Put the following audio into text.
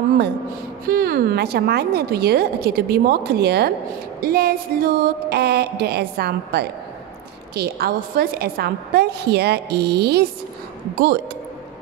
Macam mana tu ya? Okay, to be more clear, let's look at the example. Okay, our first example here is good.